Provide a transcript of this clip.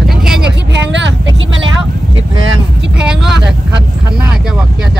ช่างเคนอย่าคิดแพงเด้อแต่คิดมาแล้ว คิดแพง คิดแพงเนาะ แต่คันหน้าแกบอกแกจะ